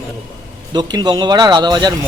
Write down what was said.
Dakshin বঙ্গপাড়া Radhabazar.